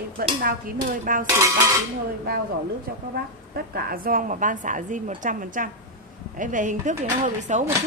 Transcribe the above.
Vẫn bao kín hơi, bao xù, bao kín hơi, bao giỏ nước cho các bác. Tất cả gioăng và van xả zin 100%. Đấy, về hình thức thì nó hơi bị xấu một chút.